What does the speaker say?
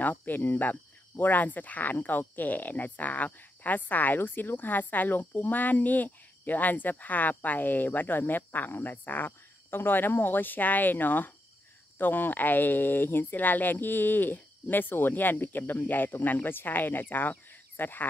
เนาะเป็นแบบโบราณสถานเก่าแก่นะเจ้า ถ้าสายลูกศิษย์ลูกหาสายหลวงปู่มั่นนี่ เดี๋ยวอันจะพาไปวัดดอยแม่ปังนะเจ้า ตรงดอยน้ำโมก็ใช่เนาะ ตรงไอ หินศิลาแรงที่แม่สูนที่อันไปเก็บลำไยตรงนั้นก็ใช่นะเจ้า สถา